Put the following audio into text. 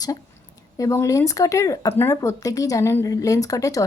এবং লেন্সকার্টের আপনারা প্রত্যেকেই জানেন, লেন্সকার্টে।